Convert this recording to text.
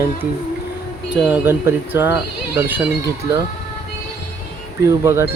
जयंतीच्या गणपतीचा दर्शन घेतलं. पिऊ बघा.